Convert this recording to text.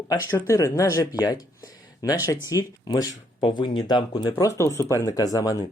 H4 на G5. Наша ціль, ми ж повинні дамку не просто у суперника заманити.